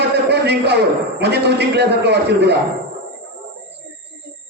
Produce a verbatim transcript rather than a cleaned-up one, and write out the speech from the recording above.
वाटतं कोण जिंकावं, म्हणजे तू जिंकल्यासारखं वाटशील तुला.